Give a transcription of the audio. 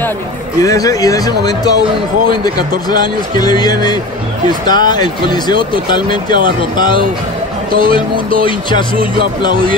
Años. Y en ese momento a un joven de 14 años que le viene, que está el coliseo totalmente abarrotado, todo el mundo hincha suyo aplaudiendo.